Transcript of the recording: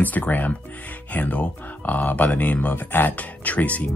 Instagram handle by the name of @tracy.